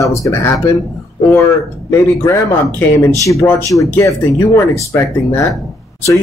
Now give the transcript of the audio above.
That was going to happen. Or maybe grandmom came and she brought you a gift and you weren't expecting that. So you